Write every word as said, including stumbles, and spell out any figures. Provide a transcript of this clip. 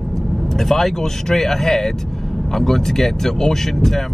If I go straight ahead, I'm going to get to Ocean Terminal.